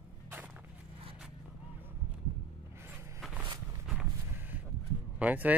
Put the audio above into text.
Đấy,